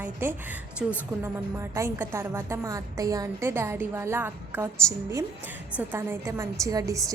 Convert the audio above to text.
అయితే చూసుకున్నాం అనమాట. ఇంకా తర్వాత మా అత్తయ్య అంటే డాడీ వాళ్ళ అక్క వచ్చింది. సో తనైతే మంచిగా దిష్టి.